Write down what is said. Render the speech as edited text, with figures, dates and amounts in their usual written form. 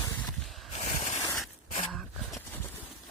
Так.